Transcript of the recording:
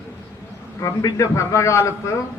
ട്രംപിന്റെ ഭരണകാലത്ത്.